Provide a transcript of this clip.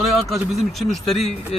Arkadaşlar bizim için müşteri.